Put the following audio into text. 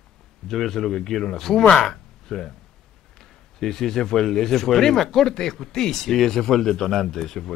Yo voy a hacer lo que quiero en la justicia. Fuma. Sí. Sí, ese fue el Suprema Corte de Justicia. Sí, ese fue el detonante, ese fue.